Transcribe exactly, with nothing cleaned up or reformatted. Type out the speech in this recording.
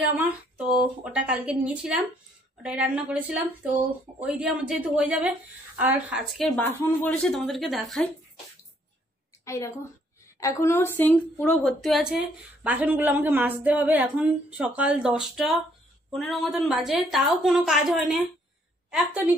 আমার, তো ওটা কালকে নিয়েছিলাম, ওটাই রান্না করেছিলাম, তো ওই দিয়ে আমার যেহেতু হয়ে যাবে। আর আজকের বাসন পড়েছে, তোমাদেরকে দেখাই। এই দেখো এখনও সিঙ্ক পুরো ভর্তি আছে, বাসনগুলো আমাকে মাজতে হবে। এখন সকাল দশটা পনেরো মতন বাজে, তাও কোনো কাজ হয়নি। এক তো।